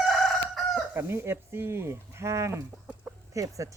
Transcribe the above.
ก็มี FC ทางเทพส